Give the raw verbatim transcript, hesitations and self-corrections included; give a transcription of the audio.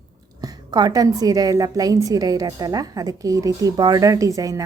Cotton ಸೀರೆ ಎಲ್ಲ plain ಸೀರೆ ಇರತ್ತಲ್ಲ, ಅದಕ್ಕೆ ಈ ರೀತಿ ಬಾರ್ಡರ್ ಡಿಸೈನ್.